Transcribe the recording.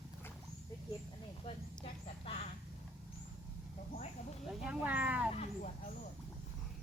ไปเก็บอันนี้ก็จักกะตา ยังว่า ปวดเอาโลด